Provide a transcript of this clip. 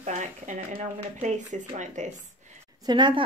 Back, and I'm going to place this like this. So now that